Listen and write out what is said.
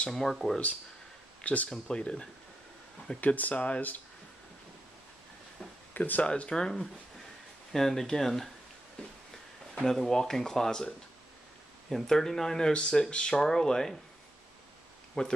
Some work was just completed. A good sized room, and again, another walk-in closet. In 3906 Charolais with the